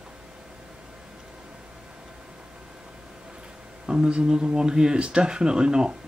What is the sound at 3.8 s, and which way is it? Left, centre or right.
Speech, right.